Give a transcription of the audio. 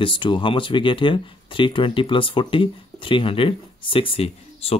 This 2, how much we get here? 320 plus 40, 360. So